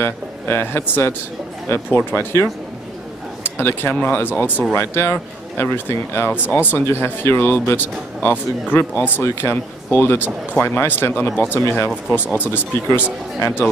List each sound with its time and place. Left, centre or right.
0.0 s a man's voice: left
3.5 s a man's voice: left